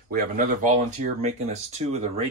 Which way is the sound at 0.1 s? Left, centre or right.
Right.